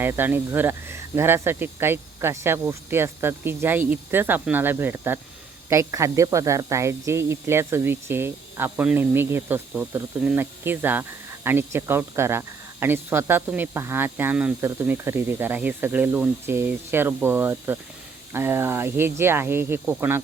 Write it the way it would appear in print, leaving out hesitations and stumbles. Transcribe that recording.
आहेत आणि घरासाठी काही कशा गोष्टी असतात की ज्या इथंच आपणाला भेटतात. काही खाद्यपदार्थ आहेत जे इथल्या चवीचे आपण नेहमी घेत असतो. तर तुम्ही नक्की जा आणि चेकआउट करा आणि स्वतः तुम्ही पहा, त्यानंतर तुम्ही खरेदी करा. हे सगळे लोणचे, सरबत, हे जे आहे हे कोकणा.